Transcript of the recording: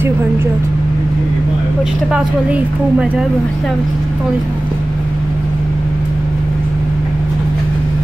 200. We're just about to leave Pool Meadow with a service Solihull.